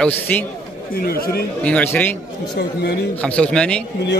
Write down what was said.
67 22 22 85 85.